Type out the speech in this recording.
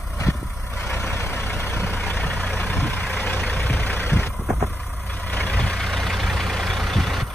(no speech)